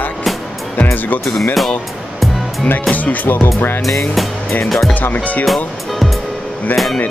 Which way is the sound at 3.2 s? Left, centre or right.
Left.